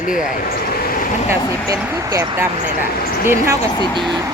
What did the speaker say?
เรื่อยๆ มันก็สิเป็นคือแกบดำนี่ล่ะ ดินเฮาก็สิดี